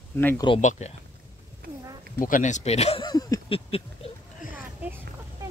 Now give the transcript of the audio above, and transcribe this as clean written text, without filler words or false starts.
Naik gerobak ya? Enggak. Bukan naik sepeda. Gratis kok.